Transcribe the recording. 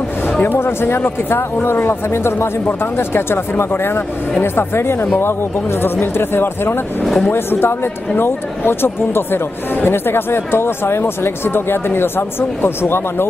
Y vamos a enseñarlos quizá uno de los lanzamientos más importantes que ha hecho la firma coreana en esta feria, en el Mobile World Congress 2013 de Barcelona, como es su tablet Note 8.0. En este caso ya todos sabemos el éxito que ha tenido Samsung con su gama Note.